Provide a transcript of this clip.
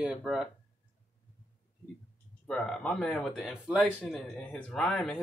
Yeah, bruh. Bruh, my man with the inflection and his rhyme and his.